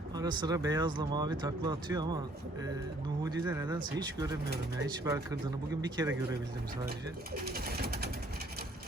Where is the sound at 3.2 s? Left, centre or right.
Centre.